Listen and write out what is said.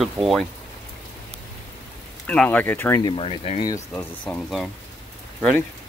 Good boy. Not like I trained him or anything. He just does this on his own. Ready?